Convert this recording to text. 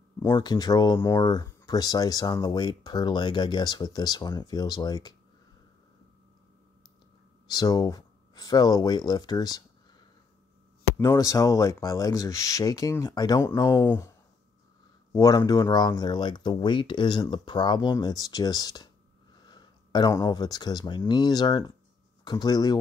More control, more precise on the weight per leg, I guess, with this one, it feels like. So, fellow weightlifters, notice how, like, my legs are shaking? I don't know what I'm doing wrong there. Like, the weight isn't the problem. It's just, I don't know if it's because my knees aren't completely